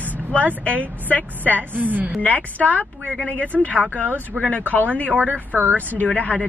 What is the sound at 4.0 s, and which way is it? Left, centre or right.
Speech, right.